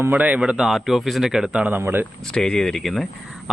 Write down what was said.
നമ്മുടെ ഇവിടുത്തെ RTO ഓഫീസിന്റെ ഒക്കെ അടുത്താണ് നമ്മൾ സ്റ്റേ ചെയ്തിരിക്കുന്നത്.